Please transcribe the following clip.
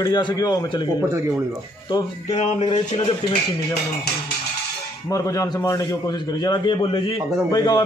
जैसे कि हवा में चली गई। ऊपर चल गई गोली। तो क्या नाम लिख रहे, छीना झपटी में छीनी हमने उनसे। हमारे को जान से मारने की कोशिश करी। जरा आगे बोले जी भाई।